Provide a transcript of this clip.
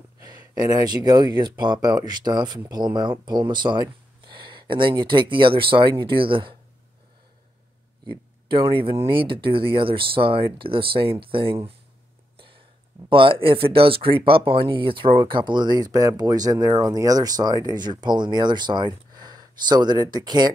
And as you go, you just pop out your stuff and pull them out, pull them aside. And then you take the other side and you do the... You don't even need to do the other side the same thing. But if it does creep up on you, you throw a couple of these bad boys in there on the other side as you're pulling the other side so that it can't